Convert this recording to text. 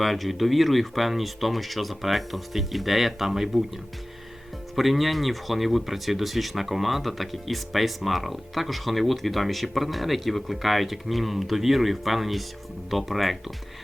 Підтверджують довіру і впевненість в тому, що за проектом стоїть ідея та майбутнє. В порівнянні в Honeywood працює досвідчена команда, так як і Space Marvel. Також Honeywood відоміші партнери, які викликають як мінімум довіру і впевненість до проекту.